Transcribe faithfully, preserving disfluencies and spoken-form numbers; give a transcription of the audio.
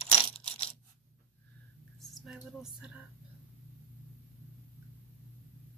This is my little setup.